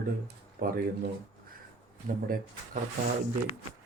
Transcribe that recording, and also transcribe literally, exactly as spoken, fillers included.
പറയുന്നു. നമ്മുടെ കർത്താവിന്റെ.